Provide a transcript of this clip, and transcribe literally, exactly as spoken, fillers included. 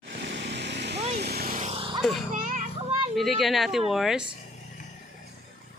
Uy! Ako be, ako wala. Binigyan na Ate Wars.